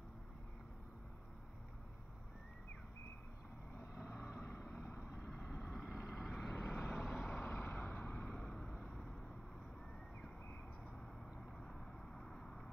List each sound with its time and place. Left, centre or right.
4.6 s vehicle: centre
5.2 s vehicle: centre
5.7 s vehicle: centre; by 8.3 s left
8.3 s vehicle: centre
12.4 s vehicle: centre